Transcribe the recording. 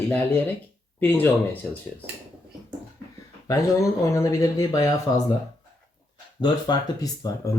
İlerleyerek birinci olmaya çalışıyoruz. Bence oyunun oynanabilirliği bayağı fazla. 4 farklı pist var.